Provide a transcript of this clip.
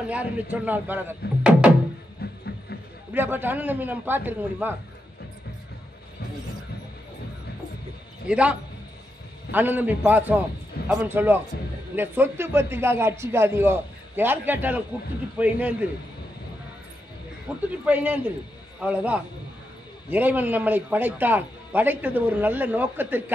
யார் என்று சொன்னால் பரதன். இப்படியாப்பட்ட அண்ணன் தம்பி நம்ம பார்த்துருக்க முடியுமா? இதுதான் அண்ணன் தம்பி பாசம் அப்படின்னு சொல்லுவாங்க. இந்த சொத்து பத்துக்காக அடிச்சுக்காதீங்க. யார் கேட்டாலும் கொடுத்துட்டு போயினேந்துரு, கொடுத்துட்டு போயினேந்துரு, அவ்வளோதான். இறைவன் நம்மளை படைத்தான். படைத்தது ஒரு நல்ல நோக்கத்திற்கு.